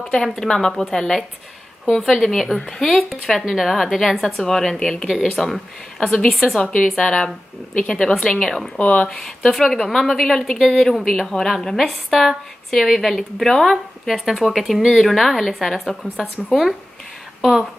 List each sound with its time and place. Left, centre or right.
0.0 s a woman's voice: centre
8.7 s speech: left
9.0 s a woman's voice: centre